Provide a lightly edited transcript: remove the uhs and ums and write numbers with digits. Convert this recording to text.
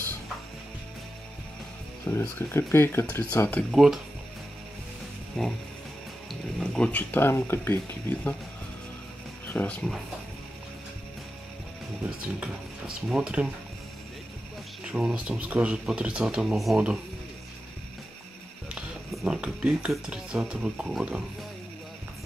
Советская копейка, 30-й год. Вон, видно, год читаем, копейки видно. Сейчас мы быстренько посмотрим, что у нас там скажет по 30-му году. Одна копейка 30-го года.